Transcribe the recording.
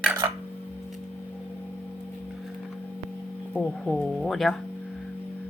โอ้โห เดี๋ยว